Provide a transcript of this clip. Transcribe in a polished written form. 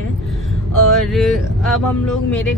और अब हम लोग मेरे।